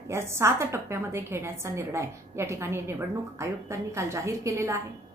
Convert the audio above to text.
या 7 टप्प्यामध्ये घेण्याचा निर्णय या ठिकाणी निवडणूक आयुक्तांनी काल जाहीर केलेला आहे.